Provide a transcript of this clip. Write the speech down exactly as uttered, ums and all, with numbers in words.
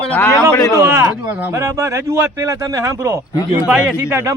પેલો મુદ્દો આ. બરાબર, રજૂઆત પેલા તમે સાંભળો. ઈ ભાઈએ સીધા.